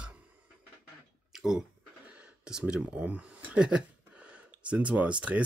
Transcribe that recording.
Oh, das mit dem Arm. Sind zwar aus Dresden.